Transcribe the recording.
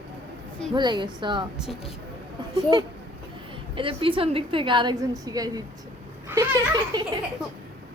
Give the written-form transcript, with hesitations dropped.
ভুলে গেছো? এই যে পিছন দিক থেকে আরেকজন শিখাই দিচ্ছে।